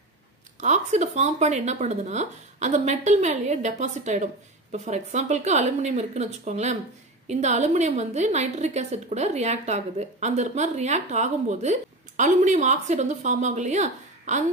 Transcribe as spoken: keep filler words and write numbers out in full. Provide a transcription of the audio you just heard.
ஆக்சைடை ஃபார்ம் பண்ணி என்ன பண்ணுதுன்னா அந்த மெட்டல் மேலேயே டெபாசிட் ஆகிடும். இப்போ ஃபார் எக்ஸாம்பிளுக்கு அலுமினியம் இருக்குன்னு வச்சுக்கோங்களேன். இந்த அலுமினியம் வந்து நைட்ரிக் ஆசிட் கூட ரியாக்ட் ஆகுது. அந்த மாதிரி ரியாக்ட் ஆகும்போது அலுமினியம் ஆக்சைடு வந்து ஃபார்ம் ஆகும் இல்லையா? அந்த